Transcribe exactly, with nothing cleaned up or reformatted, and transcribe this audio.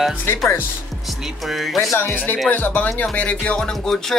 Slippers. Slippers. Wait lang, yung slippers, abangan nyo. May review ako ng Goodshirts.